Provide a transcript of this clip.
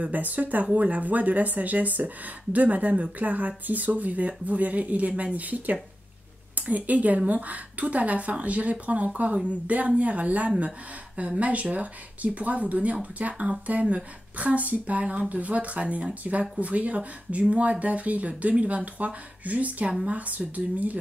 Ce tarot, la voie de la sagesse de Madame Clara Tissot, vous verrez, il est magnifique. Et également, tout à la fin, j'irai prendre encore une dernière lame majeure qui pourra vous donner en tout cas un thème principal de votre année, qui va couvrir du mois d'avril 2023 jusqu'à mars